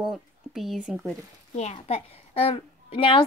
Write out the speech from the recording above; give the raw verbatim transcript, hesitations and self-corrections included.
Won't be using glitter. Yeah, but um, now's